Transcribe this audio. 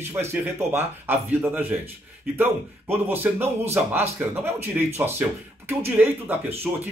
Vai ser retomar a vida da gente. Então, quando você não usa máscara, não é um direito só seu, porque o direito da pessoa que